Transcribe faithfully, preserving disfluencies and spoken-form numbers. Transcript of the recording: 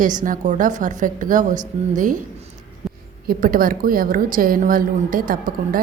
చేసినా కూడా పర్ఫెక్ట్గా వస్తుంది. ఇప్పటి వరకు ఎవరు చేయని వాళ్ళు ఉంటే తప్పకుండా.